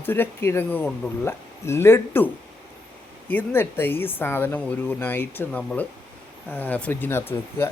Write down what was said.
മധുരക്കിഴങ്ങ് കൊണ്ടുള്ള ലഡ്ഡു. എന്നിട്ട് ഈ സാധനം ഒരു നൈറ്റ് നമ്മൾ ഫ്രിഡ്ജിനകത്ത് വെക്കുക.